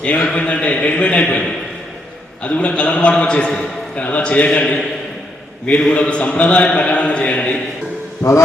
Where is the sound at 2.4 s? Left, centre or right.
Left.